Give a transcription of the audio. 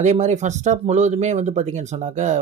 அதே மாதிரி first half முழுவதுமே வந்து பார்த்தீங்கன்னு சொன்னாக்கா.